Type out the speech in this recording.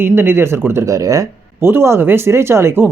இந்த நீதியரசர் கொடுத்திருக்காரு. பொதுவாகவே சிறைச்சாலைக்கும்